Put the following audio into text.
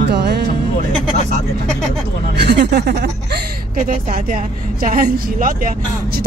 Cái tôi sao thì chả chỉ lót thì.